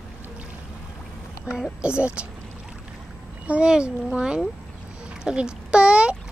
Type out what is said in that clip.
Where is it? Oh, there's one. Look at its butt.